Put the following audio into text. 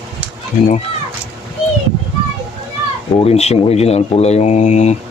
Yun o. Orange yung original, pula yung